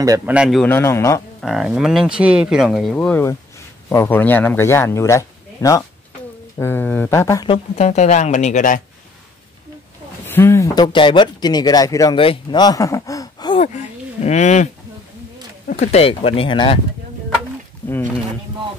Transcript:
ແບບອັນນັ້ນຢູ່ເນາະນ້ອງເນາະ. ມັນຍັງເຊພີ່ນ້ອງເອີຍ. ໂອ້ຍ ເວົ້າຂໍອະນຸຍາດນຳ ກໍຢ້ານຢູ່ໄດ໋ເນາະ. ໄປໆ ລົງທາງໃຕ້ລ່າງບັດນີ້ກໍໄດ້. ຕົກໃຈເບິດກິນນີ້ກໍໄດ້ພີ່ນ້ອງເອີຍເນາະ. ມັນຄືແຕກບັດນີ້ຫັ້ນນະ.